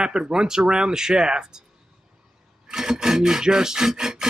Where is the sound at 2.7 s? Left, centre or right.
Centre.